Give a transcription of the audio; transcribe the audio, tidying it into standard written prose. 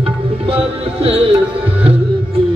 बरसे।